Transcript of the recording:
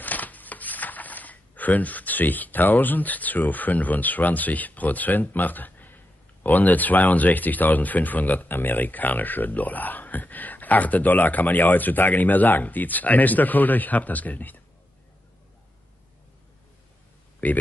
50.000 zu 25% macht runde 62.500 amerikanische Dollar. Harte Dollar kann man ja heutzutage nicht mehr sagen. Die Zeiten. Mr. Calder, ich habe das Geld nicht. Wie